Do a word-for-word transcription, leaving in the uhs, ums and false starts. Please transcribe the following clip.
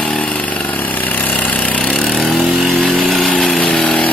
(no speech)